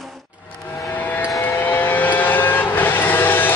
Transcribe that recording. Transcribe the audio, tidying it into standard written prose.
(no speech)